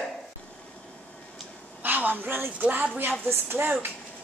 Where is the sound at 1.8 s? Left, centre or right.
Right.